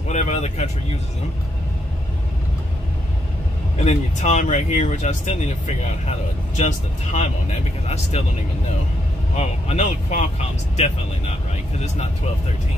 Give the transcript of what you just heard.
Whatever other country uses them. And then your time right here, which I still need to figure out how to adjust the time on that because I still don't even know. Oh, I know the Qualcomm's definitely not right because it's not 12:13.